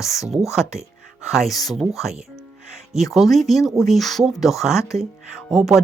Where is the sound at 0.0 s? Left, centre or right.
Centre.